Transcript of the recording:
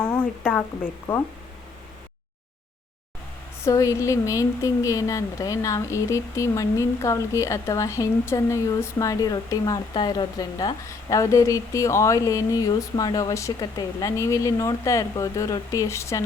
ಹಿಟ್ಟು ಹಾಕಬೇಕು. ಸೊ ಇಲ್ಲಿ ಮೇನ್ ಥಿಂಗ್ ಏನಂದರೆ, ನಾವು ಈ ರೀತಿ ಮಣ್ಣಿನ ಕಾವಲ್ಗಿ ಅಥವಾ ಹೆಂಚನ್ನು ಯೂಸ್ ಮಾಡಿ ರೊಟ್ಟಿ ಮಾಡ್ತಾ ಇರೋದ್ರಿಂದ ಯಾವುದೇ ರೀತಿ ಆಯಿಲ್ ಏನು ಯೂಸ್ ಮಾಡೋ ಅವಶ್ಯಕತೆ ಇಲ್ಲ. ನೀವಿಲ್ಲಿ ನೋಡ್ತಾ ಇರ್ಬೋದು ರೊಟ್ಟಿ ಎಷ್ಟು ಚೆನ್ನಾಗಿ.